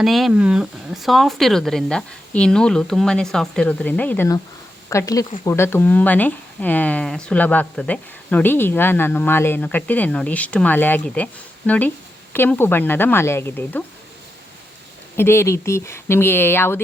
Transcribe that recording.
Soft ಇರೋದ್ರಿಂದ, ಈ ನೂಲು ತುಂಬಾ ಸಾಫ್ಟ್ ಇರೋದ್ರಿಂದ ಇದನ್ನು ಕಟ್ಟಲಿಕ್ಕೂ ಕೂಡ ತುಂಬಾ ಸುಲಭ ಆಗ್ತದೆ. ನೋಡಿ, ಈಗ ನಾನು ಮಾಲೆಯನ್ನು ಕಟ್ಟಿದ್ದೇನೆ. ನೋಡಿ, ಇಷ್ಟು ಮಾಲೆ ಆಗಿದೆ. ನೋಡಿ, ಕೆಂಪು ಬಣ್ಣದ ಮಾಲೆ ಆಗಿದೆ ಇದು. ಇದೇ ರೀತಿ ನಿಮಗೆ ಯಾವುದೇ.